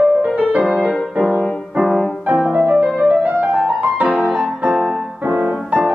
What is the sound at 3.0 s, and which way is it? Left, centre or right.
Music, right.